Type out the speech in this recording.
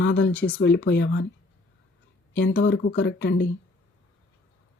అనాథలను చేసి వెళ్ళిపోయావా అని. ఎంతవరకు కరెక్ట్ అండి?